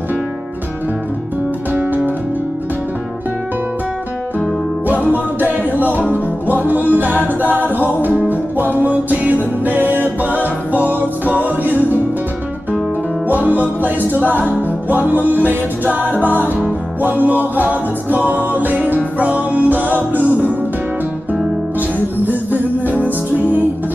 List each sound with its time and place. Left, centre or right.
1.7 s music: right
4.8 s music: right
13.3 s music: right
21.7 s music: right